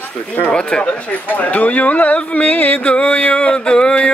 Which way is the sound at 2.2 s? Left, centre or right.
Left.